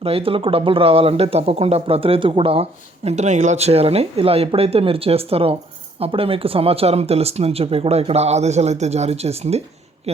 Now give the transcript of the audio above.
రైతులకు డబ్బులు రావాలంటే తప్పకుండా ప్రతి రైతు కూడా వెంటనే ఇలా చేయాలని, ఇలా ఎప్పుడైతే మీరు చేస్తారో అప్పుడే మీకు సమాచారం తెలుస్తుందని చెప్పి కూడా ఇక్కడ ఆదేశాలు అయితే జారీ చేసింది.